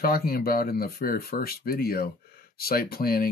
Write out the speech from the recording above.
Talking about in the very first video, site planning.